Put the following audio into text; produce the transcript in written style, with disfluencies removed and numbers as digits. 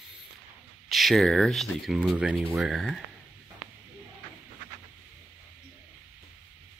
Chairs that you can move anywhere.